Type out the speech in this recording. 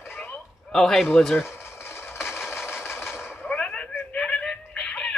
Oh, hey, Blitzer.